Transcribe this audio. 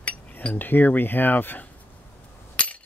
And here we have